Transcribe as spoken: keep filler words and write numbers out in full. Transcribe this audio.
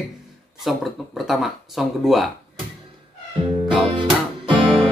Song per- pertama, song kedua. Kau tak.